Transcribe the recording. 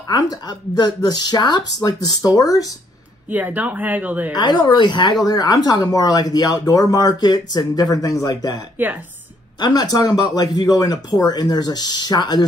The shops, like the stores. Yeah, don't haggle there. I don't really haggle there. I'm talking more like the outdoor markets and different things like that. Yes. I'm not talking about like if you go into port and there's a shop, there's